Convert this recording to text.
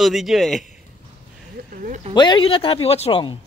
Did you eh? Why are you not happy? What's wrong?